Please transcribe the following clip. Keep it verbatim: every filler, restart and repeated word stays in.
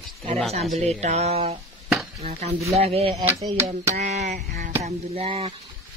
Terima Karek sambel kasih. Tok. Alhamdulillah wis ese yo entek. Alhamdulillah.